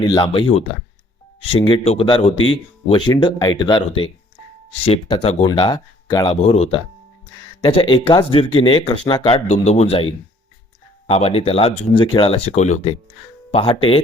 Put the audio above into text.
लांबही होता. शिंगे टोकदार होती, वशिंड ऐटदार होते. शेपटाचा गोंडा काळाभोर होता. त्याच्या एकाच डिरकीने कृष्णाकाठ दुमदुमून जाईल. आबांनी त्याला झुंज खेळायला शिकवले होते. पहाटे.